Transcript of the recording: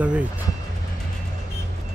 David.